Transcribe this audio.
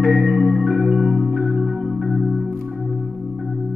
(no speech)